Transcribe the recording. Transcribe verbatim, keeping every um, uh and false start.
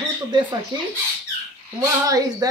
Fruto desse aqui, uma raiz dessa.